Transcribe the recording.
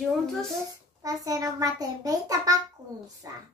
Juntos. Para não bater bem da bagunça.